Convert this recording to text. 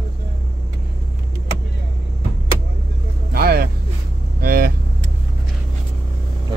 Ah, é. É.